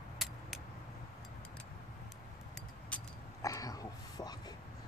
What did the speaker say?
Ow, fuck.